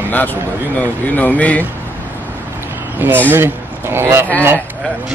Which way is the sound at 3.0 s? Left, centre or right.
Right.